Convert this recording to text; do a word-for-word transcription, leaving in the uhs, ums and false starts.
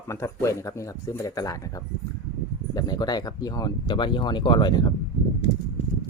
มันทอดกล้วยนะครับนี่ครับซื้อมาจากตลาดนะครับ แบบไหนก็ได้ครับยี่ห้อแต่ว่ายี่ห้อนี้ก็อร่อยนะครับ